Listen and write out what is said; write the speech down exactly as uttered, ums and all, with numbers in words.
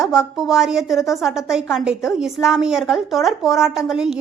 வக்பு வாரிய திருத்த சட்டத்தை கண்டித்து இஸ்லாமியர்கள் தொடர் போராட்டங்களில்.